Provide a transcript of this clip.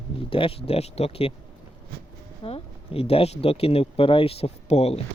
Йдеш, йдеш, доки. А? Йдеш, доки не впираєшся в поле.